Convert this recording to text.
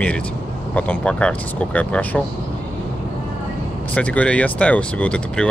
Мерить потом по карте, сколько я прошел. Кстати говоря, я ставил себе вот это.